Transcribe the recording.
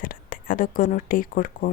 ಇರುತ್ತೆ. ಅದಕ್ಕೂ ಟೀ ಕುಡ್ಕೊಂಡು.